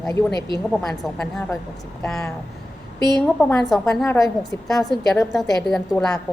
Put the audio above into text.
อายุในปีงบประมาณ 2569 ปีงบประมาณ 2569 ซึ่งจะเริ่มตั้งแต่เดือนตุลาคม